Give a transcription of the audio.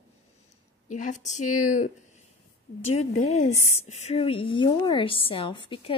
You have to do this through yourself, because